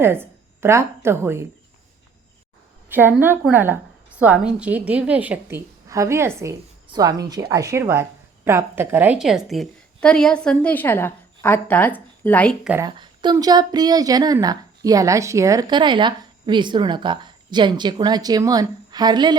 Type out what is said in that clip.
प्राप्त होईल. ज्यांना कुणाला स्वामींची दिव्य शक्ती हवी असेल, स्वामींचे आशीर्वाद प्राप्त करायचे असतील तर या संदेशाला आत्ताच लाईक करा. तुमच्या प्रियजनांना याला शेअर करायला विसरू नका. ज्यांचे कुणाचे मन हारलेले.